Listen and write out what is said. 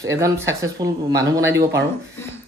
এজন ছাকচেছফুল মানুহ বনাই দিব পাৰোঁ।